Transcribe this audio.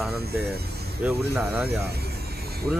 하는데 왜 우리는 안 하냐. 우리는.